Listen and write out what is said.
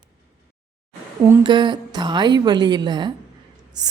உங்கள் தாய் வழியில்.